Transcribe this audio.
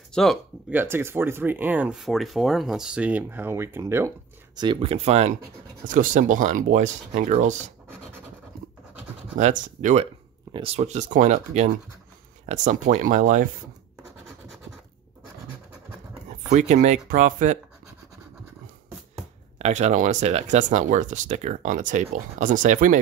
So we got tickets 43 and 44. Let's see how we can do. See if we can find. Let's go symbol hunting, boys and girls. Let's do it. I'm gonna switch this coin up again at some point in my life. If we can make profit. Actually, I don't want to say that because that's not worth a sticker on the table. I was going to say, if we make